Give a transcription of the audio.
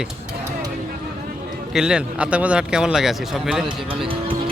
কিনলেন? আফতাবগঞ্জ হাট কেমন লাগে আজকে সব মিলে? ভালো।